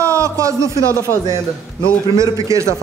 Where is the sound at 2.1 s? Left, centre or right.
Right.